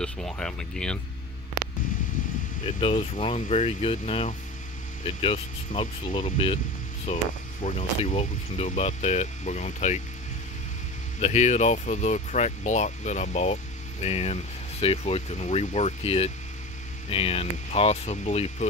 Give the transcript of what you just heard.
This won't happen again. It does run very good now. It just smokes a little bit, so we're going to see what we can do about that. We're going to take the head off of the cracked block that I bought and see if we can rework it and possibly put